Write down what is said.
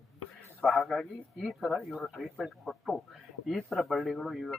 So ಹಾಗಾಗಿ ಈ ಥರ ಇವರು ಟ್ರೀಟ್ಮೆಂಟ್ ಕೊಟ್ಟು ಈ ಥರ ಬಳ್ಳಿಗಳು ಇವತ್ತು.